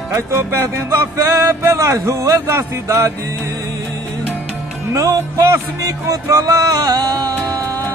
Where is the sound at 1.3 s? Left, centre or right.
Right.